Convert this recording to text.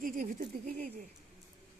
এই যে ভিতর দিকে, এই যে।